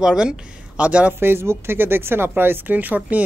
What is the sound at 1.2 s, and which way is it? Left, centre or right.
Speech, right.